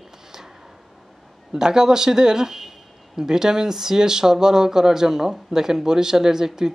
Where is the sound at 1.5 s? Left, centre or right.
Centre.